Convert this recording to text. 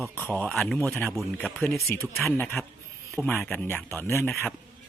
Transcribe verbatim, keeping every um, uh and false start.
ขออนุโมทนาบุญกับเพื่อน FC ทุกท่านนะครับผู้มากันอย่างต่อเนื่องนะครับ